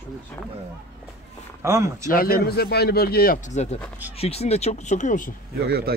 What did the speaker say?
Tamam mı? Yerlerimizi hep aynı bölgeye yaptık zaten. Şu ikisini de çok sokuyor musun? Yok yok.